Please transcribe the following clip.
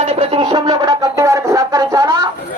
ప్రతి విషయంలో కూడా కమిటీ వారికి సహకరించాలా?